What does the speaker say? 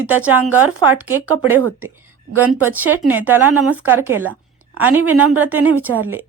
त्याच्या अंगावर फाटके कपडे होते. गणपत शेठने त्याला नमस्कार केला आणि विनम्रतेने विचारले.